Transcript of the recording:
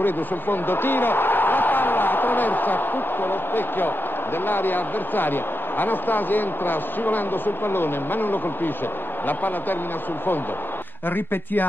Sul fondo, tiro, la palla attraversa tutto lo specchio dell'area avversaria. Anastasi entra scivolando sul pallone ma non lo colpisce, la palla termina sul fondo. Ripetiamo.